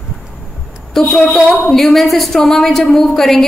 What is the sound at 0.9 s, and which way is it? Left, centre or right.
A woman's voice, centre.